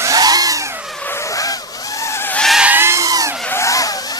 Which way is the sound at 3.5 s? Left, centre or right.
Left.